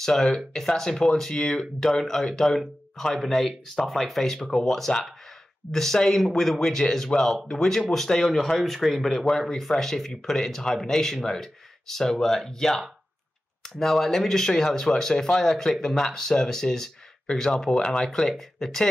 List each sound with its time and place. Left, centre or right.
0.0 s a man's voice: centre